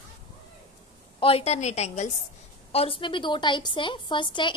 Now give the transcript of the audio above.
Alternate angles, और उसमें भी दो टाइप्स है। फर्स्ट है।